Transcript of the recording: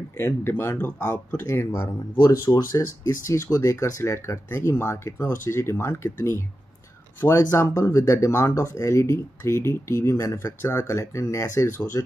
And demand of output in environment. वो resources इस चीज़ को देखकर सिलेक्ट करते हैं कि मार्केट में उस चीज़ की डिमांड कितनी है। For example, with the demand of LED, 3D TV manufacturer are collecting necessary resources.